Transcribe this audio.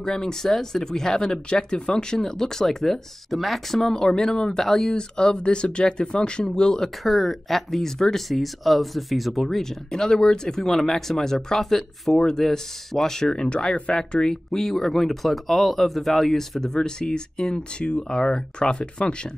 Programming says that if we have an objective function that looks like this, the maximum or minimum values of this objective function will occur at these vertices of the feasible region. In other words, if we want to maximize our profit for this washer and dryer factory, we are going to plug all of the values for the vertices into our profit function.